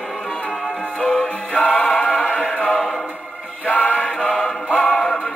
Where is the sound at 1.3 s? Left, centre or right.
Left.